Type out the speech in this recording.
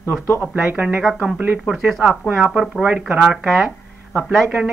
दोस्तों अप्लाई करने का कंप्लीट प्रोसेस आपको यहाँ पर प्रोवाइड करा रखा है। अप्लाई करने।